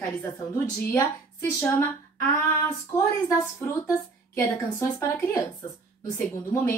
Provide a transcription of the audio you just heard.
Musicalização do dia se chama As Cores das Frutas, que é da Canções para Crianças. No segundo momento,